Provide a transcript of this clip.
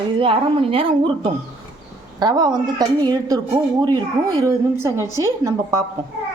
இது அரை மணி நேரம் ஊறட்டும். ரவா வந்து தண்ணி இழுத்துருக்கும், ஊறி இருக்கும். 20 நிமிஷம் கழித்து நம்ம பார்ப்போம்.